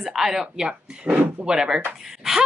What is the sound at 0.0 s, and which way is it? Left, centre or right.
Speech, centre.